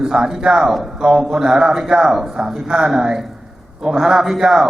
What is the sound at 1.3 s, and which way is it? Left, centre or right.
A man's voice, right.